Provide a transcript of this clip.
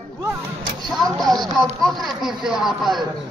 शानदार स्ट्रोक दूसरे तीर से यहाँ पर।